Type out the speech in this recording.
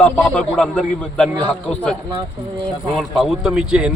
పాప కూడా అందరికీ దాని మీద హక్కు వస్తుంది. ఇప్పుడు మన ప్రభుత్వం ఇచ్చే.